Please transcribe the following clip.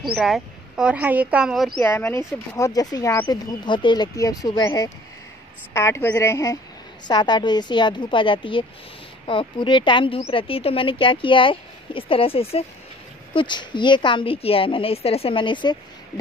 खिल रहा है। और हाँ, ये काम और किया है मैंने इसे बहुत, जैसे यहाँ पे धूप बहुत तेज लगती है, अब सुबह है 8 बज रहे हैं, 7-8 बजे से यहाँ धूप आ जाती है और पूरे टाइम धूप रहती है। तो मैंने क्या किया है, इस तरह से इसे कुछ ये काम भी किया है मैंने, इस तरह से मैंने इसे।